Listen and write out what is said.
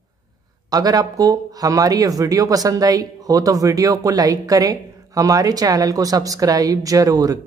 अगर आपको हमारी ये वीडियो पसंद आई हो तो वीडियो को लाइक करें, हमारे चैनल को सब्सक्राइब जरूर।